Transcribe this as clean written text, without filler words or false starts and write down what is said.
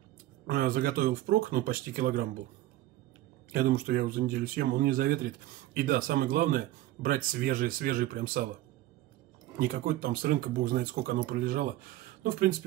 Заготовил впрок, ну почти килограмм был. Я думаю, что я его за неделю съем, он не заветрит. И да, самое главное, брать свежее-свежее прям сало. Не какое-то там с рынка, бог знает, сколько оно пролежало. Ну, в принципе,